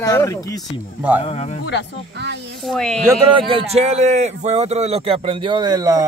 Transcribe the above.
Está riquísimo. Vale. Pura sopa. Yo creo que el Chele fue otro de los que aprendió de la.